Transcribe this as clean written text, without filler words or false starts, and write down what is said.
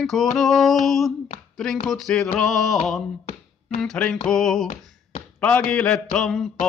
Trinku nun, drinku cidron, trinku, bagileton.